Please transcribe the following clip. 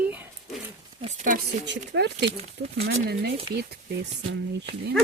Остався четвертий, тут в мене не підписаний. Він